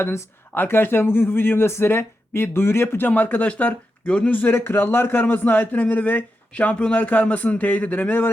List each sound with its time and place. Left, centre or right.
0.0 s speech: left
0.5 s speech: left
3.1 s a man's voice: left